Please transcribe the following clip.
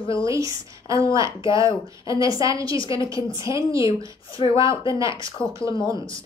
Release and let go. And this energy is going to continue throughout the next couple of months.